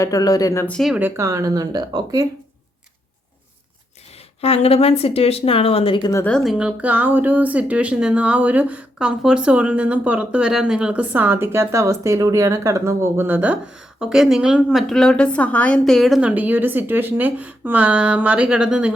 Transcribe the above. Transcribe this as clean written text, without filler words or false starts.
ആയിട്ടുള്ള ഒരു എനർജി ഇവിടെ കാണുന്നുണ്ട്. ഓക്കെ, ഹാങ്ഡ് മാൻ സിറ്റുവേഷനാണ് വന്നിരിക്കുന്നത്. നിങ്ങൾക്ക് ആ ഒരു സിറ്റുവേഷനിൽ നിന്നും ആ ഒരു കംഫർട്ട് സോണിൽ നിന്നും പുറത്തു വരാൻ നിങ്ങൾക്ക് സാധിക്കാത്ത അവസ്ഥയിലൂടെയാണ് കടന്നു പോകുന്നത്. ഓക്കെ, നിങ്ങൾ മറ്റുള്ളവരുടെ സഹായം തേടുന്നുണ്ട്. ഈ ഒരു സിറ്റുവേഷനെ മറികടന്ന്.